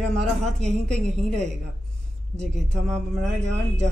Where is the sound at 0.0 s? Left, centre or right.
Centre.